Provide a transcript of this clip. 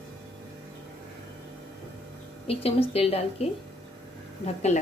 1 चम्मच तेल डाल के ढक्कन लगा।